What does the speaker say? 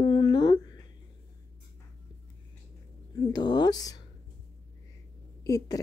1, 2 y 3.